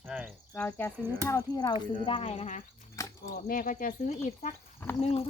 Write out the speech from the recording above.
ใช่ เราจะซื้อเท่าที่เราซื้อได้นะคะ ก็แม่ก็จะซื้ออิฐสักหนึ่ง